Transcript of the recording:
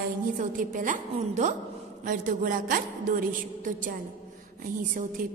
અહીં સૌથી પહેલાં ઊંધો અર્ધગોળાકાર દોરીશું. તો ચાલો, અહીં સૌથી